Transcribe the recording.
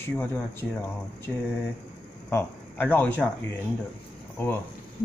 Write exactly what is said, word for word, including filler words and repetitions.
虚化就要接了哦，接，哦，啊绕一下圆的，好不好？